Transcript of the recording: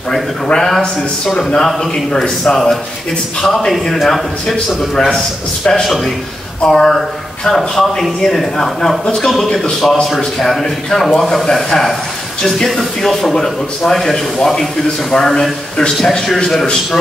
Right? The grass is sort of not looking very solid. It's popping in and out. The tips of the grass especially are kind of popping in and out. Now, let's go look at the Sauceror's cabin. If you kind of walk up that path, just get the feel for what it looks like as you're walking through this environment. There's textures that are